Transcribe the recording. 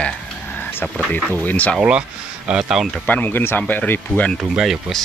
Nah, seperti itu. Insya Allah tahun depan mungkin sampai ribuan domba ya bos.